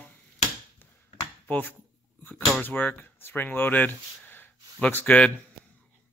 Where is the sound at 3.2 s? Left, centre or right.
Left.